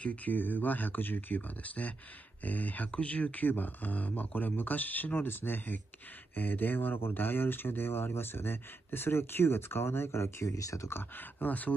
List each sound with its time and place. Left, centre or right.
0.0 s speech: left
10.9 s speech: left
11.3 s speech: left